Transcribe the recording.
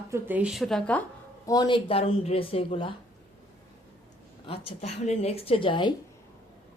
মাত্র 2300 টাকা। অনেক দারুণ ড্রেস এগুলা। আচ্ছা, তাহলে নেক্সটে যাই।